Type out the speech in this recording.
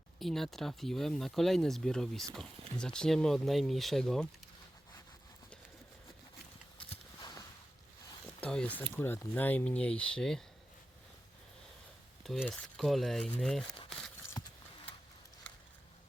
I natrafiłem na kolejne zbiorowisko. Zaczniemy od najmniejszego. To jest akurat najmniejszy. Tu jest kolejny.